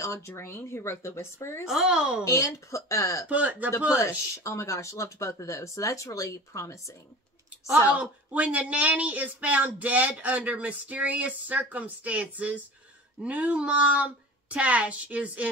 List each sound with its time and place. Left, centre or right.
0.0 s speech: left
1.7 s speech: centre
2.2 s speech: left
3.3 s speech: centre
4.0 s speech: left
8.0 s speech: centre